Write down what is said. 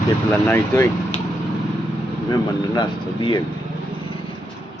તે પેલા નાહી ધોઈ મહેમાનને નાસ્તો દઈએ.